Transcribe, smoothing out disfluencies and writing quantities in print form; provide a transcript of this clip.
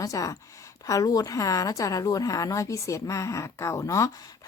นาะจ้ะถ้ารูดหาเนาะจ้ะถ้ารูดหาน้อยพิเศษมาหาเก่าเนาะ